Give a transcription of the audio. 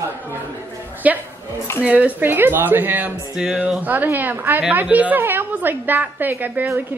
Yep. It was pretty good. A lot of ham still. A lot of ham. My piece of ham was like that thick. I barely could